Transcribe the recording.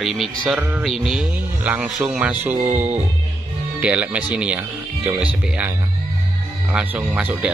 Mixer ini langsung masuk DLMS ini ya, DLSPA ya. Langsung masuk.